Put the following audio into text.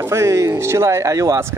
Foi estilo ayahuasca.